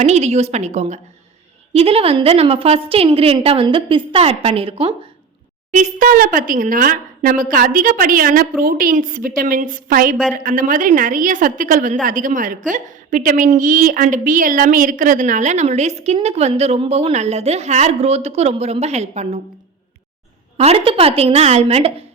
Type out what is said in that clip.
பண்ணி இது யூஸ் பண்ணிக்கோங்க. இதில் வந்து நம்ம ஃபஸ்ட் இன்க்ரீடியண்ட்டாக வந்து பிஸ்தா ஆட் பண்ணியிருக்கோம். பிஸ்தாவில் பார்த்தீங்கன்னா நமக்கு அதிகப்படியான proteins, vitamins, fibre அந்த மாதிரி நிறைய சத்துக்கள் வந்து அதிகமாக இருக்குது. Vitamin E and B எல்லாமே இருக்கிறதுனால நம்மளுடைய ஸ்கின்னுக்கு வந்து ரொம்பவும் நல்லது. ஹேர் க்ரோத்துக்கும் ரொம்ப ரொம்ப ஹெல்ப் பண்ணும். அடுத்து பார்த்தீங்கன்னா ஆல்மண்ட்.